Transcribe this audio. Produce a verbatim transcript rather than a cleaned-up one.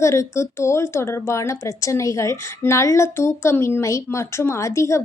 அநேகருக்கு தோல் தொடர்பான பிரச்சனைகள், நல்ல தூக்கமின்மை மற்றும் அதிக.